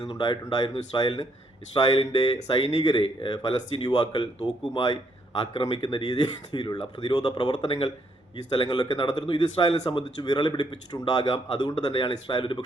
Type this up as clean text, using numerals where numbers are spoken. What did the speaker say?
നിന്നുണ്ടായിട്ടുണ്ടായിരുന്നു. ഇസ്രായേലിന്റെ സൈനികരെ ഫലസ്തീൻ യുവാക്കൾ തോക്കുമായി ആക്രമിക്കുന്ന രീതിയിലുള്ള പ്രതിരോധ പ്രവർത്തനങ്ങൾ ഈ സ്ഥലങ്ങളിലൊക്കെ നടന്നിരുന്നു. ഇത് ഇസ്രായേലിനെ സംബന്ധിച്ച് വിറളി പിടിപ്പിച്ചിട്ടുണ്ടാകാം. അതുകൊണ്ട് തന്നെയാണ് ഇസ്രായേൽ ഒരു